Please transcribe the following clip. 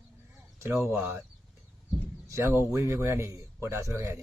ကျွန်တော်ဟိုရန်ကုန်ဝေးပြေးကွင်းကနေပေါ်တာဆွဲခဲ့ရတယ်။